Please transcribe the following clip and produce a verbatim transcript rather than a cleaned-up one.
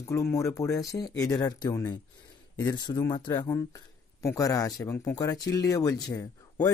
গুলো মরে পড়ে আছে, এদের আর কেউ নেই। এদের শুধুমাত্র এখন পোকারা আছে এবং পোকারা চিল্লিয়ে বলছে ওই।